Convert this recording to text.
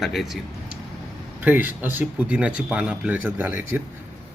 टाकायची. फ्रेश अशी पुदिन्याची पानं आपल्याला याच्यात घालायची आहेत.